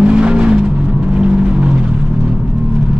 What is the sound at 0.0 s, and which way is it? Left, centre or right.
Vehicle, centre.